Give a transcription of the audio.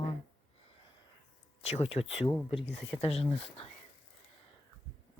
Чи хоч оцю обрізати, я навіть не знаю.